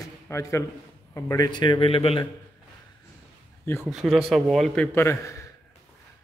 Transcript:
आजकल बड़े अच्छे अवेलेबल हैं। ये खूबसूरत सा वॉलपेपर है।